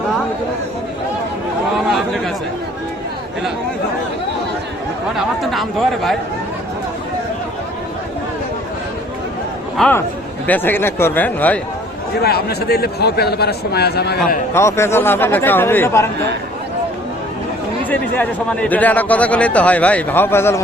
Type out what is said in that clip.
আপনার কাছে আমার তো নাম ধরে ভাই। হ্যাঁ, বেচা কিনা করবেন ভাই? জি ভাই, আপনার সাথে এলে খাওয়া পেঁচাল পারার সময় আছে আমার কাছে। খাওয়া পেঁচাল না পারলে কাম হবে? পারেন তো। নিচে পিছিয়ে আছে সমান। দুটো একটা কথা বললেই তো হয় ভাই, ভাও পেঁচাল।